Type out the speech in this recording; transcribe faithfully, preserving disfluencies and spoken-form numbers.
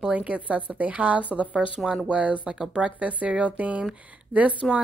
Blanket sets that they have. So the first one was like a breakfast cereal theme. This one